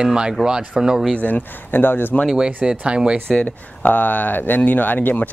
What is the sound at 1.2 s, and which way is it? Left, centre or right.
Speech, left.